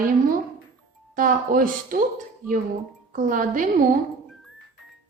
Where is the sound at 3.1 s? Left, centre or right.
Centre.